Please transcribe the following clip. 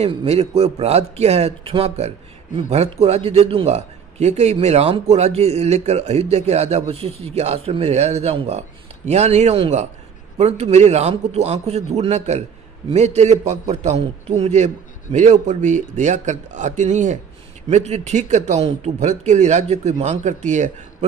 मेरे कोई अपराध किया है तो क्षमा कर, मैं भरत को राज्य दे दूंगा। कैकेयी, मैं राम को राज्य लेकर अयोध्या के राजा वशिष्ठ जी के आश्रम में रह जाऊंगा, यहाँ नहीं रहूंगा। परंतु मेरे राम को तू आंखों से दूर न कर। मैं तेरे पग पड़ता हूँ, तू मुझे मेरे ऊपर भी दया कर आती नहीं है। मैं तुझे ठीक करता हूँ, तू भरत के लिए राज्य की मांग करती है।